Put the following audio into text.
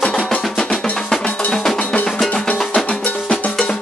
(no speech)